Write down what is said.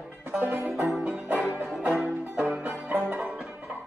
(no speech)